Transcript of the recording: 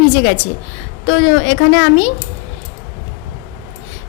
ভিজে গেছে। তো এখানে আমি